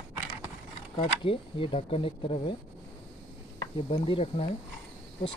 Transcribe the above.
काट के ये ढक्कन एक तरफ है, ये बंद ही रखना है।